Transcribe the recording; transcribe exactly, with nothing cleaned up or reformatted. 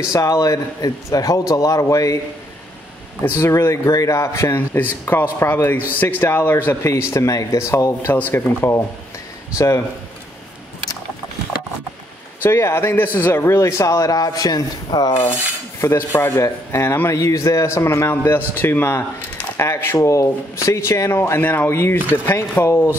Solid. It, it holds a lot of weight. This is a really great option. This costs probably six dollars a piece to make this whole telescoping pole. So, so yeah, I think this is a really solid option uh, for this project. And I'm gonna use this. I'm gonna mount this to my actual C-channel, and then I'll use the paint poles.